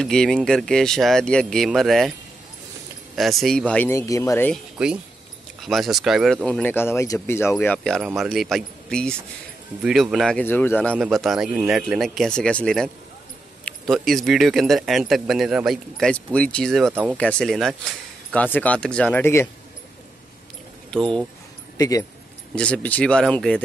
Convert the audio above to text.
Gaming करके शायद, या गेमर है, ऐसे ही भाई ने गेमर है कोई हमारे सब्सक्राइबर, तो उन्होंने कहा था भाई जब भी जाओगे आप यार हमारे लिए भाई प्लीज़ वीडियो बना के ज़रूर जाना, हमें बताना कि नेट लेना है, कैसे कैसे लेना है। तो इस वीडियो के अंदर एंड तक बने रहना भाई। गाइस पूरी चीज़ें बताऊँ कैसे लेना है, कहाँ से कहाँ तक जाना है, ठीक है। तो ठीक है, जैसे पिछली बार हम गए थे।